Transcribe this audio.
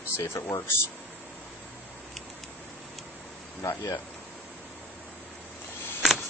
See if it works. Not yet.